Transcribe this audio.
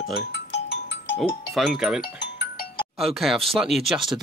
Though. Oh, phone's going. Okay, I've slightly adjusted the